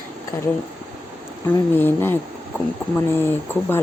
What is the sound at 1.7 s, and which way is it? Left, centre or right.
Speech, centre.